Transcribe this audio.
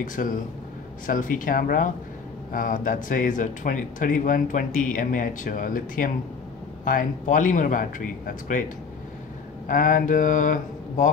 Pixel selfie camera that says a 3120 mAh lithium ion polymer battery. That's great. And box.